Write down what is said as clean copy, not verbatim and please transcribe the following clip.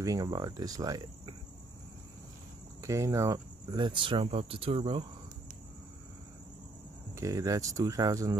About this light. Okay, now let's ramp up the turbo. Okay, that's 2000.